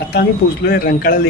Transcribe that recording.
आता आम्ही पोहोचलोय रंकाळा.